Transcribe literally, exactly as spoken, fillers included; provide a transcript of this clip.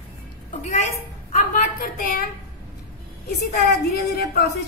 Okay guys, अब बात करते हैं इसी तरह धीरे धीरे प्रोसेस।